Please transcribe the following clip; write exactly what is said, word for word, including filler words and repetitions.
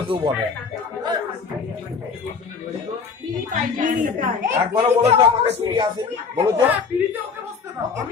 কেউ বলে একবারও বলেছো আমাকে পিড়ি আসেনি? বলেছো?